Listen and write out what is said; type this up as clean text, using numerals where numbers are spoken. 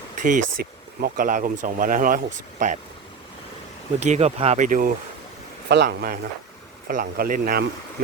ที่ 10 มกราคม 2568 เมื่อกี้ก็พาไปดู ฝรั่งมาเนาะฝรั่งเขาเล่นน้ำ